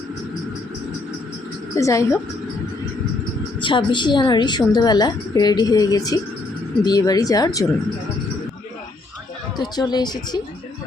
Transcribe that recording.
তো যাই হোক, 26শে জানুয়ারি সন্ধ্যাবেলা রেডি হয়ে গেছি বিয়েবাড়ি যাওয়ার জন্য। তো চলে এসেছি।